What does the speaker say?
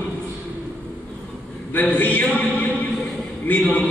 بل هي من.